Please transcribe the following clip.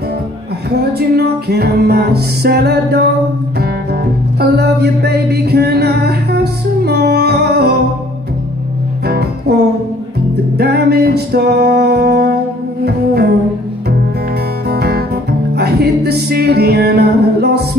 I heard you knocking on my cellar door. I love you, baby, can I have some more? Oh, the damage done. I hit the city and I lost.